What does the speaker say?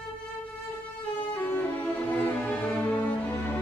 (no speech)